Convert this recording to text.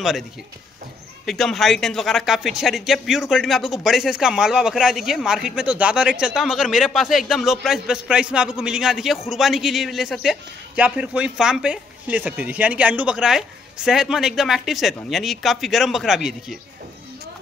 वाले देखिए एकदम हाइट लेंथ वगैरह काफ़ी अच्छा है। देखिए प्योर क्वालिटी में आप लोग को बड़े साइज का मालवा बकरा है। देखिए मार्केट में तो ज़्यादा रेट चलता है, मगर मेरे पास है एकदम लो price best price में आप लोग को मिलेगा। देखिए कुर्बानी के लिए ले सकते हैं या फिर कोई फार्म पे ले सकते हैं। देखिए यानी कि अंडू बकरा है, सेहतमंद एकदम एक्टिव सेहतमंद, यानी कि काफ़ी गर्म बकरा भी है। देखिए।